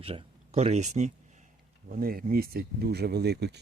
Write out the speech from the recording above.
Корисні. Вони містять дуже велику